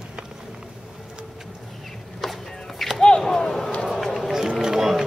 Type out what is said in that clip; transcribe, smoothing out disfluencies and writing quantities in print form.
2-1.